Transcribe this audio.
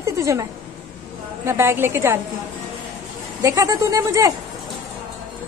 थी तुझे मैं बैग लेके जा रही थी, देखा था तूने मुझे?